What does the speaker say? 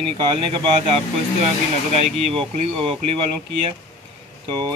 निकालने के बाद आपको इस तरह की नज़र आएगी, ये वोकली वालों की है। तो।